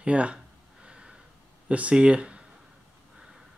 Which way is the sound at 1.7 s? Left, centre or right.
Right.